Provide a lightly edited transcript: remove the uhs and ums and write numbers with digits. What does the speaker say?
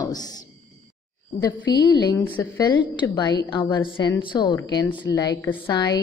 The feelings felt by our sense organs like sight,